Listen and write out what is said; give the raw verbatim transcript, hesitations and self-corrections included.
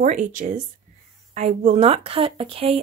Four H's. I will not cut a K.